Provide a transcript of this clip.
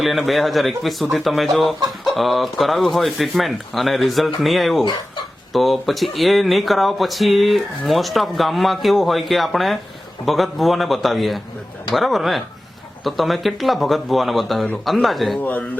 લઈને 2021 સુધી તમે જો કરાવ્યું હોય ટ્રીટમેન્ટ અને રિઝલ્ટ નહીં આવ્યું, તો પછી એ નહીં કરાવો પછી મોસ્ટ ઓફ ગામમાં કેવું હોય કે આપણે ભગત ભુવાને બતાવીએ, બરાબર ને? તો તમે કેટલા ભગત ભુવાને બતાવેલું અંદાજે? હું.